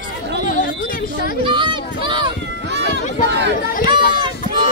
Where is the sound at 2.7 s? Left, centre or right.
Right.